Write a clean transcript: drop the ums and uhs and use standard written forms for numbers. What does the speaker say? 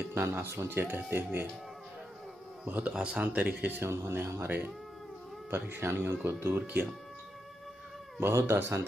इतना ना सोचिए कहते हुए बहुत आसान तरीके से उन्होंने हमारे परेशानियों को दूर किया। बहुत आसान।